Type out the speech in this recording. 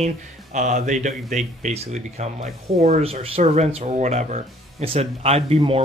They basically become like whores or servants or whatever. It said, I'd be more